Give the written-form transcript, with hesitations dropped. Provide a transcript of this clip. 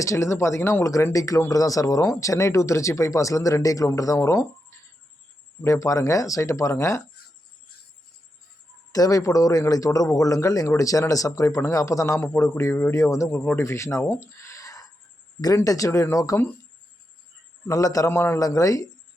ஸ்டேட்லேருந்து பார்த்தீங்கன்னா உங்களுக்கு 2 கிலோமீட்டர் தான் சார் வரும். சென்னை டு திருச்சி பைபாஸ்லேருந்து 2 கிலோமீட்டர் தான் வரும். அப்படியே பாருங்கள், சைட்டை பாருங்கள். தேவைப்படுவோர் எங்களை தொடர்பு கொள்ளுங்கள். எங்களுடைய சேனலை சப்ஸ்கிரைப் பண்ணுங்கள். அப்போ தான் நாம் போடக்கூடிய வீடியோ வந்து உங்களுக்கு நோட்டிஃபிகேஷன் ஆகும். கிரீன் டச்சுடைய நோக்கம் நல்ல தரமான நிலங்களை.